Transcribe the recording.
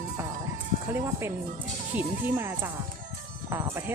เขาเรียกว่าเป็นหินที่มาจาก ประเทศ